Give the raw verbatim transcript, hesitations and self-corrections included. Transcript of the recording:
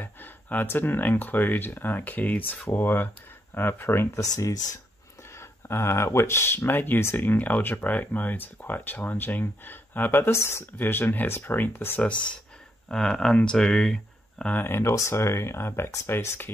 Uh, didn't include uh, keys for uh, parentheses, uh, which made using algebraic modes quite challenging. Uh, but this version has parenthesis, uh, undo, uh, and also uh, backspace key.